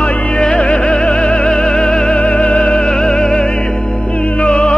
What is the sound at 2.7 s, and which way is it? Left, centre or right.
Music, centre.